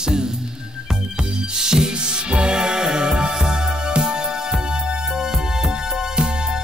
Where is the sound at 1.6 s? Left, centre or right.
Right.